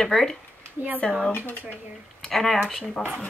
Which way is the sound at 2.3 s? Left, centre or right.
Centre.